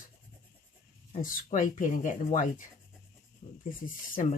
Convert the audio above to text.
And scrape in and get the white. This is similar.